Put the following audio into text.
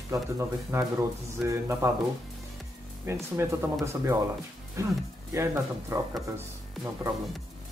Platynowych nagród z napadów, więc w sumie to mogę sobie olać. Jedna tam tropka to jest no problem.